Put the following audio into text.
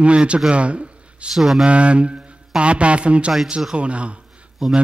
因为这个是我们八八风灾之后呢，我们。